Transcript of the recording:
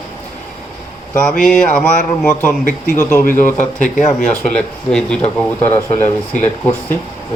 তো আমি আমার মতন ব্যক্তিগত অভিজ্ঞতা থেকে আমি আসলে এই দুইটা কবুতর আসলে আমি সিলেক্ট করছি।